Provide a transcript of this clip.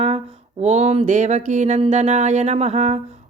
ఓం దేవకీనందనాయ నమః.